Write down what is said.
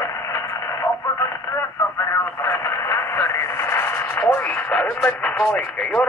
Onko sun työkaveri ollut Poika, ymmärsinkö oikein?